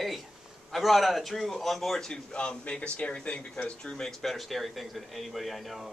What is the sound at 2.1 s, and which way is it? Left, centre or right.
Speech, centre.